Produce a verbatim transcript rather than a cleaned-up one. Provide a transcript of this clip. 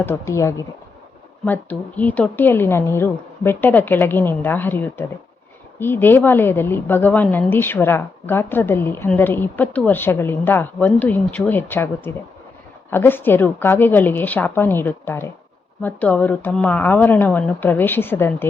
ತೊಟ್ಟಿಯಾಗಿದೆ ಮತ್ತು ಈ ತೊಟ್ಟಿಯಲ್ಲಿನ ನೀರು ಬೆಟ್ಟದ ಕೆಳಗಿನಿಂದ ಹರಿಯುತ್ತದೆ. ಈ ದೇವಾಲಯದಲ್ಲಿ ಭಗವಾನ್ ನಂದೀಶ್ವರ ಗಾತ್ರದಲ್ಲಿ ಅಂದರೆ ಇಪ್ಪತ್ತು ವರ್ಷಗಳಿಂದ ಒಂದು ಇಂಚು ಹೆಚ್ಚಾಗುತ್ತಿದೆ. ಅಗಸ್ತ್ಯರು ಕಾಗೆಗಳಿಗೆ ಶಾಪ ನೀಡುತ್ತಾರೆ ಮತ್ತು ಅವರು ತಮ್ಮ ಆವರಣವನ್ನು ಪ್ರವೇಶಿಸದಂತೆ.